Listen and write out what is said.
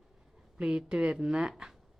Pleat വരുന്ന.